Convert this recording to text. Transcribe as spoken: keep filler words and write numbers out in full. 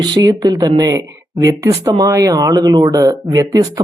വിഷയത്തിൽ തന്നെ വ്യത്യസ്തമായ ആളുകളോട് വ്യത്യസ്ത.